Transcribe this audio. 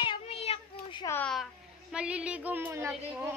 Umiyak po siya. Maliligo muna po.